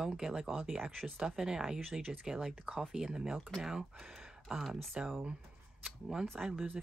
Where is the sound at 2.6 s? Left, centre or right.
Right.